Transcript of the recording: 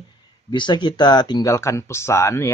Bisa kita tinggalkan pesan ya.